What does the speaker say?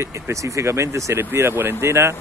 Específicamente se le pide la cuarentena.